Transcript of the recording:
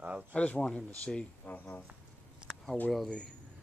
I just want him to see how well the.